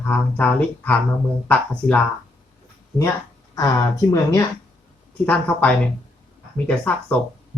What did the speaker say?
ทางจาริกผ่านมาเมืองตักกศิลา เนี่ย ที่เมืองเนี้ย ที่ท่านเข้าไปเนี่ย มีแต่ซากศพ